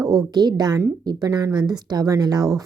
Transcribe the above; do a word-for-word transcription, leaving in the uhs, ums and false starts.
Okay, ton. இப்போ நான் வந்து ஸ்டவ்வை நல்லா ஆஃப்.